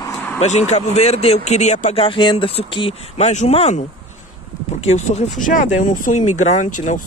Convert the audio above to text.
Mas em Cabo Verde eu queria pagar renda, só que mais um ano. Porque eu sou refugiada, eu não sou imigrante, não.